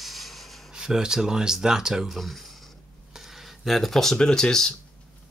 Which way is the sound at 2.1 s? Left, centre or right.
Centre.